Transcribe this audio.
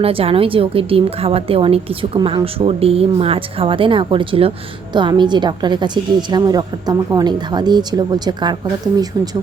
তোমরা জানোই যে ওকে ডিম খাওয়াতে অনেক কিছু, মাংস, ডিম, মাছ খাওয়াতে না করেছিল। তো আমি যে ডক্টরের কাছে গিয়েছিলাম, ওই ডক্টর তো আমাকে অনেক ধাওয়া দিয়েছিল, বলছে কার কথা তুমি শুনছো।